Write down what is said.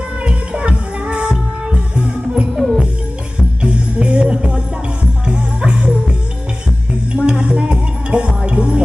จังเลย หล่อจัง มาแม่ เขาหมายถึง